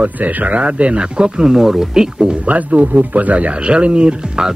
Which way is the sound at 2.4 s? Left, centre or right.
Right.